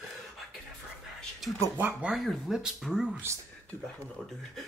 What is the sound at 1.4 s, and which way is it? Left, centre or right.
Speech, centre.